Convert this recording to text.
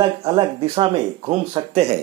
अलग अलग दिशा में घूम सकते हैं।